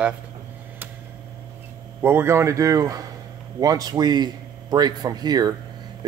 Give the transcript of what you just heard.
Left. What we're going to do once we break from here